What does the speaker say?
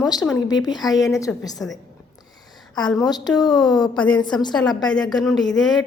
Almost మనకి BP high అనే చూపిస్తుంది. ఆల్మోస్ట్ 15 సంవత్సరాల అబ్బాయి దగ్గర నుండి ఇదే.